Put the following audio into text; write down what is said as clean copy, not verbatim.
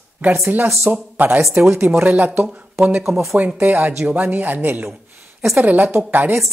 Garcilaso, para este último relato, pone como fuente a Giovanni Anello. Este relato carece